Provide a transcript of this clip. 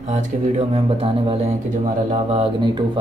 आज के वीडियो में हम बताने वाले हैं कि जो हमारा लावा अग्नि 2।